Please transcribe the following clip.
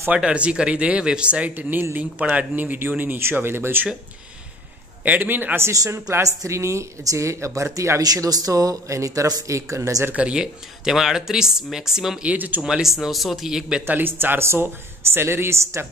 ફટાફટ અરજી કરી દે. વેબસાઇટની લિંક પણ આજની વિડીયોની નીચે અવેલેબલ છે. Admin assistant class 3ની જે ભરતી આવી છે દોસ્તો, એની તરફ એક નજર કરીએ. તેમાં 38 મેક્સિમમ એજ, 44,900થી 1,42,400 સેલેરી.